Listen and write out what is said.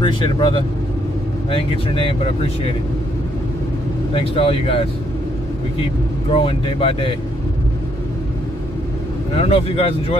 Appreciate it, brother. I didn't get your name, but I appreciate it. Thanks to all you guys. We keep growing day by day. And I don't know if you guys enjoy